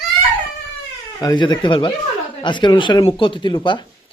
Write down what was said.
আর এই যে দেখতে পারবা আজকের অনুষ্ঠানের মুখ্য অতিথি লুপা।